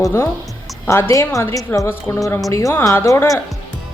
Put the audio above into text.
போதும், அதே மாதிரி ஃப்ளவர்ஸ் கொண்டு வர முடியும். அதோட.